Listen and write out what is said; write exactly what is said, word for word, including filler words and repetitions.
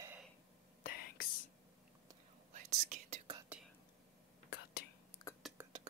Thanks. Let's get to cutting. Cutting. Cut, cut, cut.